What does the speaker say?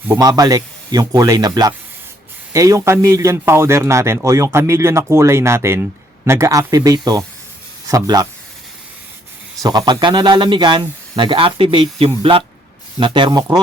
Bumabalik yung kulay na black. Eh yung chameleon powder natin o yung chameleon na kulay natin, nag-activate to sa black. So kapag ka nalalamigan, nag-activate yung black na thermochromic.